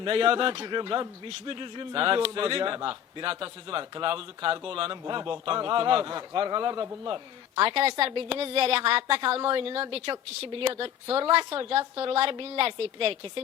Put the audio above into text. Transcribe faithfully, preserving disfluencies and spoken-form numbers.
Ne yağdan çıkıyorum lan. Hiçbir düzgün video olmaz Sana bir şey söyleyeyim ya. mi? Bak bir atasözü var. Kılavuzu karga olanın burnu boktan Ha, al, al, kurtulmaz. al. Kargalar da bunlar. Arkadaşlar, bildiğiniz üzere hayatta kalma oyununu birçok kişi biliyordur. Sorular soracağız. Soruları bilirlerse ipleri kesin.